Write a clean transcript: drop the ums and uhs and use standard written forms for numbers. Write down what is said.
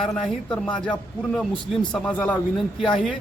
नाही. तर माझ्या पूर्ण मुस्लिम समाजाला विनंती आहे.